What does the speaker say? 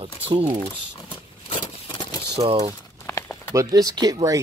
Tools. So, but this kit right